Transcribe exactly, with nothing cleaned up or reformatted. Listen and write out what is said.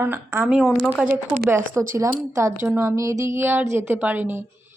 কারণ আমি অন্য কাজে খুব ব্যস্ত ছিলাম, তার জন্য আমি এদিকে আর যেতে পারিনি।